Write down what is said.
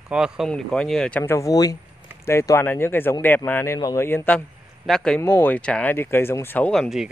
Coi không thì coi như là chăm cho vui. Đây toàn là những cái giống đẹp mà nên mọi người yên tâm. Đã cấy mô thì chả ai đi cấy giống xấu làm gì.